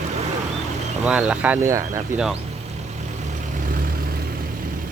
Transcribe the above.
ประมาณราคาเนื้อนะพี่น้อง